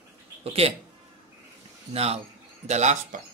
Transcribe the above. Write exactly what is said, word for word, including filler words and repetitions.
Okay, now the last part.